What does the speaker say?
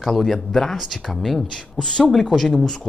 Caloria drasticamente, o seu glicogênio muscular